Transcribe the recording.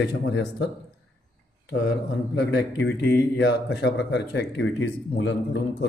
याच्यामध्ये असतात. तर अनप्लग्ड ॲक्टिव्हिटी या कशा प्रकारच्या ॲक्टिव्हिटीज मुलांकडून करून.